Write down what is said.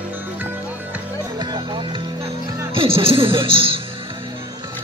15 segundos.